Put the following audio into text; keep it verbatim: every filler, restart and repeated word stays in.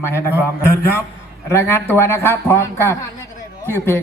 มาให้นักร้อง เชิญครับ รายงานตัวนะครับ พร้อมกับ ชื่อเพลง